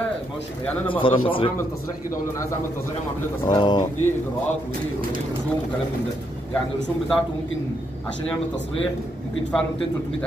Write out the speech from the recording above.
يعني أنا ما أقدرش أروح اعمل تصريح كده أقول له أنا عايز اعمل تصريح واعمل لي تصريح. ليه إجراءات وليه رسوم وكلام من ده. يعني الرسوم بتاعته ممكن عشان يعمل تصريح ممكن يدفع له 200 300.